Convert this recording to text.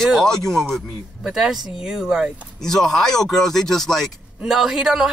Arguing with me. But that's you, like. These Ohio girls, they just like. No, he don't know.